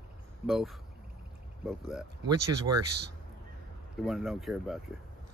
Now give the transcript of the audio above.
Both. Both of that. Which is worse? The one that don't care about you.